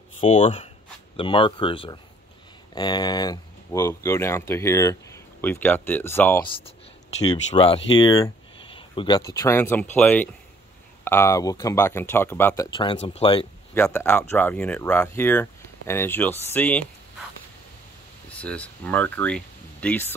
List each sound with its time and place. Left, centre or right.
0.2 s speech: left
7.2 s speech: centre
13.7 s speech: centre
18.4 s speech: centre